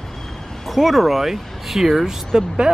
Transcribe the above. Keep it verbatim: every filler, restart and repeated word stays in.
Corduroy hears the bell.